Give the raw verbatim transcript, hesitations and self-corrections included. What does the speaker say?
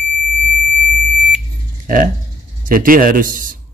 Ya, jadi harus.